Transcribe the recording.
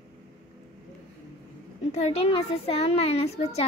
13 में से 7 माइनस बचा।